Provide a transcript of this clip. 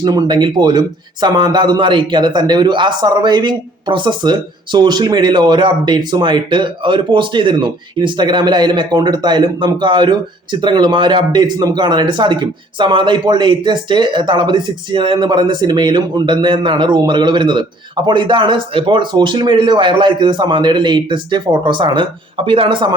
ഉണ്ടെങ്കിൽ പോലും സമാന്ത അതൊന്നും അറിയിക്കാതെ തന്റെ ഒരു ആ surviving process social മീഡിയയിൽ ഓരോ അപ്ഡേറ്റ്സുമായിട്ട് ഒരു പോസ്റ്റ് ചെയ്തിരുന്നു. ഇൻസ്റ്റാഗ്രാമിലായാലും അക്കൗണ്ട് എടുത്തായാലും നമുക്ക് ആ ഒരു ചിത്രങ്ങളും ആ ഒരു അപ്ഡേറ്റ്സും നമുക്ക് കാണാനായിട്ട് സാധിക്കും. സമാന്ത ഇപ്പോൾ ലേറ്റസ്റ്റ് ദളപതി 69 എന്ന് പറയുന്ന സിനിമയിലും ഉണ്ടെന്ന് എന്നാണ് റൂമറുകൾ വരുന്നത്. അപ്പോൾ ഇതാണ് ഇപ്പോൾ സോഷ്യൽ മീഡിയയിൽ വൈറലായിരിക്കുന്നത് സമാന്തയുടെ ലേറ്റസ്റ്റ് ഫോട്ടോസ് ആണ്. അപ്പോൾ ഇതാണ്.